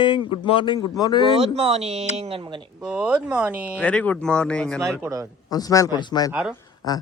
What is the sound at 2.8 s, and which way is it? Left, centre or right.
Speech, centre.